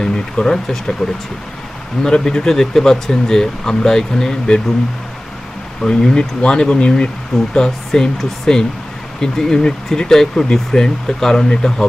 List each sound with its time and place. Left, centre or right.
0.0 s speech: centre
2.0 s speech: centre
5.8 s speech: centre